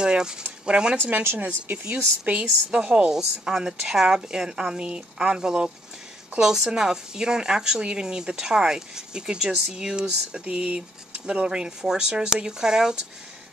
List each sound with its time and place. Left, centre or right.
0.0 s speech: right
3.1 s speech: centre
10.4 s speech: right